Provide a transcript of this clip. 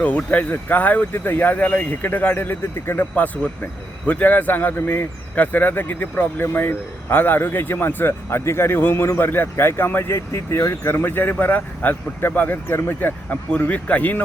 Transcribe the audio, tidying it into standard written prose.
उठायचं काय होते तर या ज्याला इकडं गाडी आली तर तिकडं पास होत नाही. होत्या काय सांगा तुम्ही? कचऱ्याचा किती प्रॉब्लेम आहे. आज आरोग्याची माणसं अधिकारी हो म्हणून भरल्यात, काय कामाची आहेत ती? त्याच्यावर कर्मचारी भरा. आज पुठ्ठ्या भागात कर्मचारी आणि पूर्वी काही.